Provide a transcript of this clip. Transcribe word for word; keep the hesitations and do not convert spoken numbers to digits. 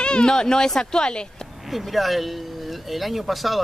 No, no es actual esto. Sí, mirá, el, el año pasado.